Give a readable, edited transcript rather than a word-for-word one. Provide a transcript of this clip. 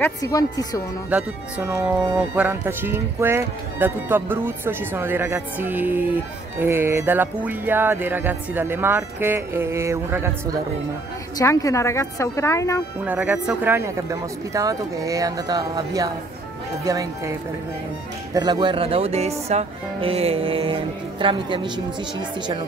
Ragazzi, quanti sono? Sono 45, da tutto Abruzzo, ci sono dei ragazzi dalla Puglia, dei ragazzi dalle Marche e un ragazzo da Roma. C'è anche una ragazza ucraina? Una ragazza ucraina che abbiamo ospitato, che è andata via ovviamente per la guerra da Odessa, e tramite amici musicisti ci hanno